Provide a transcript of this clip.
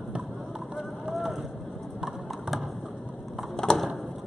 (no speech)